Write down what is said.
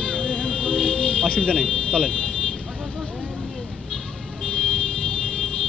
অসুবিধা নেই, চলেন।